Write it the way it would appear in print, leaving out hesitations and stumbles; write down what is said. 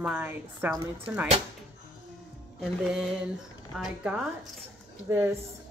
My salmon tonight. And then I got this.